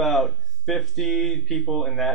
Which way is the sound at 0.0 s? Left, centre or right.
Centre.